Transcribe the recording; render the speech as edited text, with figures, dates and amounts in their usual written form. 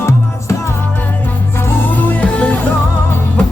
Dalej. Zbudujemy dom.